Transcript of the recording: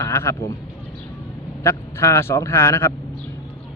าครับผม จักทาสองทานะครับ